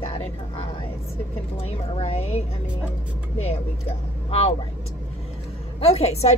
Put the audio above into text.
That in her eyes. Who can blame her, right? I mean, there we go. All right. Okay, so I